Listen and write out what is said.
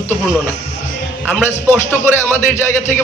গুরুত্বপূর্ণ না। আমরা স্পষ্ট করে আমাদের জায়গা থেকে।